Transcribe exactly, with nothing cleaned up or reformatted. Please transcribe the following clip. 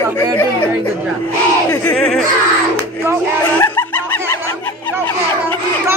You're doing a very good job. Go Ella. Go Ella. Go Ella. Go.